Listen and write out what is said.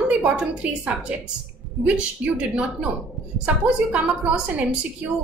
The bottom three subjects which you did not know. Suppose you come across an MCQ.